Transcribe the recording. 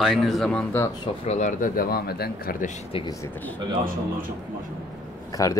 Aynı zamanda sofralarda devam eden kardeşlikte gizlidir. Maşallah hocam, maşallah. Kardeş.